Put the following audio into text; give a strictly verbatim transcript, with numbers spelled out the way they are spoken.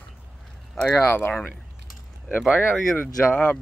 I got out of the Army. If I gotta get a job